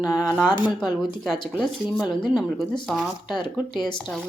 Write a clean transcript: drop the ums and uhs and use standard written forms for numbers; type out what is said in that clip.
Normal ball ஊற்றி காய்ச்சக்குள்ள சீம்பால் வந்து நம்மளுக்கு வந்து சாஃப்டாக இருக்கும், டேஸ்ட்டாகவும்.